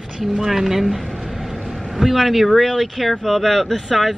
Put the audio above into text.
15-1, and we want to be really careful about the size